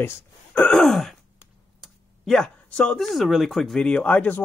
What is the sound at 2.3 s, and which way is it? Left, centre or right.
Speech, centre.